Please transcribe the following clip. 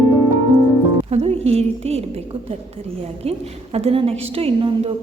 ಅದು ಈ ರೀತಿ ಇರಬೇಕು ತರ್ತರಿಯಾಗಿ. ಅದನ್ನು ನೆಕ್ಸ್ಟು ಇನ್ನೊಂದು.